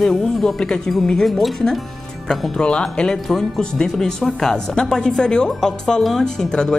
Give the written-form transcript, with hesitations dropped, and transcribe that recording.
Uso do aplicativo Mi Remote, né, para controlar eletrônicos dentro de sua casa. Na parte inferior, alto-falante, entrada